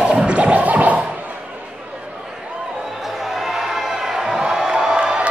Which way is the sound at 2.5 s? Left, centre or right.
Centre.